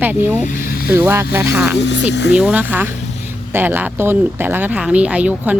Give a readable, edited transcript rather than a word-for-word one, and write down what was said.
8 นิ้ว หรือว่ากระถาง 10 นิ้วนะคะ แต่ละต้นแต่ละกระถางนี่อายุค่อน